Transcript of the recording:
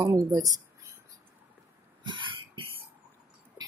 Улыбается.